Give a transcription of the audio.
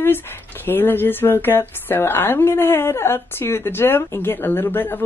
Kayla just woke up, so I'm gonna head up to the gym and get a little bit of a